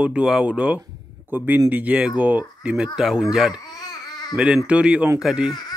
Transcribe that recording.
Du'aawu ɗoo ko bindi jeego ɗi mettaa hunjaade. Meɗen torii on kadi.